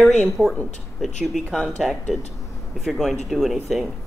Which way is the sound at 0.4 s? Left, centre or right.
Right.